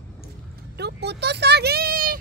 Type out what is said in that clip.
Duh, putus lagi.